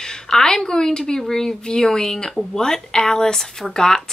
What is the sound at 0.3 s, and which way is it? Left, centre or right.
Speech, left.